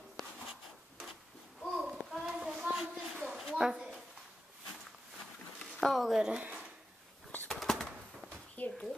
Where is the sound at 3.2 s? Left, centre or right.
Centre.